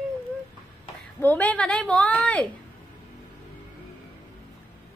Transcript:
Bố bê vào đây bố ơi.